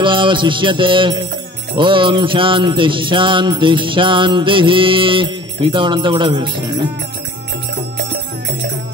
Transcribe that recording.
అవశిష్యతే. ఓం శాంతి శాంతి శాంతి. మిగతా వాడంతా కూడా వేస్తాను.